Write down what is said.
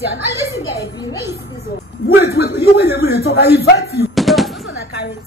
Na listen guy be where you see this one? Wait, wait, you wait, wait, talk. I invite you. Yo, so na carry.